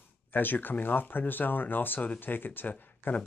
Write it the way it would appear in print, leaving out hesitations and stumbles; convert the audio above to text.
as you're coming off prednisone, and also to take it to kind of